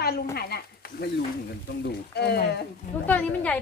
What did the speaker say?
ตาลุงหายน่ะ ไม่รู้เหมือนกันต้องดู เออ ลูกต้นนี้มันใหญ่